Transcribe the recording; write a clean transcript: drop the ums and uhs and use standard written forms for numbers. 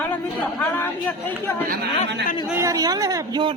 હાલો મિત્રો, 11:30 થઈ ગયા છે, નાસ્તાની તૈયારી હાલે છે જોર.